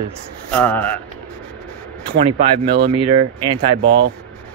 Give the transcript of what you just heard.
Is 25 millimeter anti-ball.